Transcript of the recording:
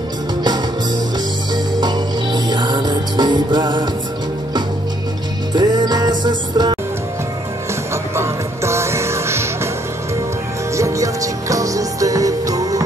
Я не твій брат, ти не сестра. А пам'ятаєш, як я втікав з інституту?